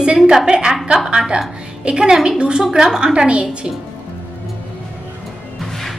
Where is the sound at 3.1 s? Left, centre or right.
Right.